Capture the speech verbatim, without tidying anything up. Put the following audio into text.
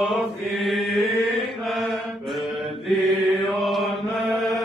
Σοφήνε, πεδίον.